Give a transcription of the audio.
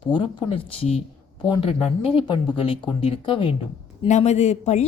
பொறுப்புணர்ச்சி போன்ற நன்னெறி பண்புகளை கொண்டிருக்க வேண்டும். நமது பள்ளி.